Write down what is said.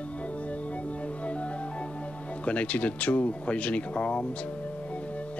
Connected the two cryogenic arms.